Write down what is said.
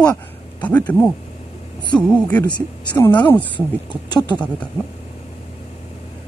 は食べてもすぐ動けるし、しかも長持ちするの、1個ちょっと食べたらな。